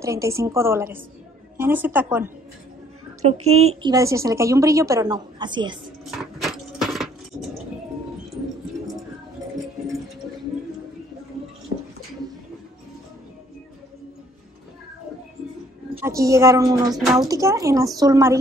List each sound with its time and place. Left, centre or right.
0.0 s a woman's voice: centre
3.4 s a woman's voice: right
3.9 s a woman's voice: centre
6.0 s a sound: centre
16.0 s a woman's voice: centre
16.9 s speech: centre
17.3 s a woman's voice: centre